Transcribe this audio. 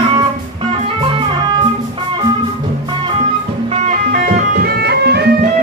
(no speech)